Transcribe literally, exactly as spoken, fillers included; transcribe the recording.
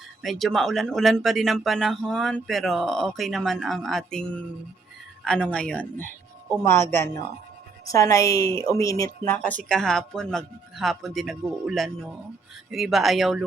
Medyo maulan-ulan pa din ang panahon, pero okay naman ang ating ano ngayon, umaga, no. Sana'y uminit na kasi kahapon, maghapon din nag-uulan, no. Yung iba ayaw.